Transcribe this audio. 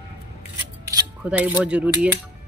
खुदाई बहुत ज़रूरी है।